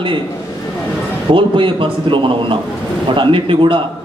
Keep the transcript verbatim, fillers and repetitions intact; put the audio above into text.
కోల్పోయే పరిస్థితిలో మనం ఉన్నాం. వాటన్నిటిని కూడా.